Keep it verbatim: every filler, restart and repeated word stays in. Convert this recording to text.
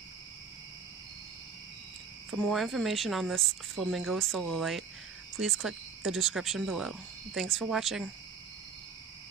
For more information on this Flamingo solar light, please click the description below. Thanks for watching.